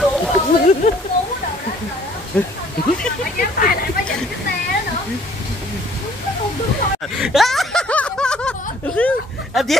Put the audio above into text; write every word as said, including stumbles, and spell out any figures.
Anh.